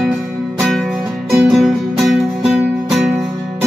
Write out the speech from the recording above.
(no speech)